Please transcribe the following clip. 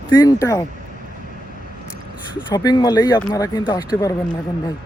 তিনটা শপিং মলেই আপনারা কিন্তু আসতে পারবেন না এখন ভাই।